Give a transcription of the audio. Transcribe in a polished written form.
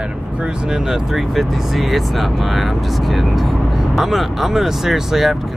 I'm cruising in the 350Z. It's not mine. I'm just kidding. I'm gonna seriously have to